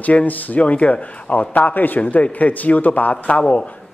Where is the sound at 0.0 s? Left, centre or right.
Left.